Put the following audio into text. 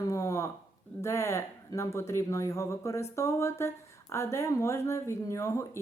Де нам потрібно його використовувати, а де можна від нього.